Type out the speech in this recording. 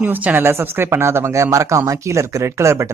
News சேனலை subscribe பண்ணாதவங்க மறக்காம கீழ இருக்க red colour button.